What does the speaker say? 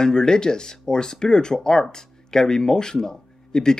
When religious or spiritual art get emotional, it